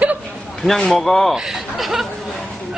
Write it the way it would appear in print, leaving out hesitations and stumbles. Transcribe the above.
그냥 먹어.